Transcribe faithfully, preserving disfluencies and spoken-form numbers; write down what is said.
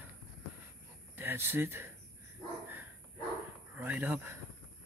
That's it. Right up.